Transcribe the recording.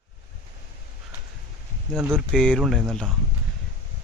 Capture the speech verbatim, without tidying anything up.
ഇതിനെന്തോ ഒരു പേരുണ്ടായിരുന്നു കേട്ടോ.